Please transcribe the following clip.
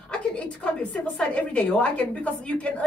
I can eat corned beef, silver side every day. Oh, I can, because you can earn.